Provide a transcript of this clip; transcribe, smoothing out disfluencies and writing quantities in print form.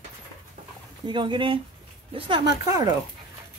You gonna get in? It's not my car though.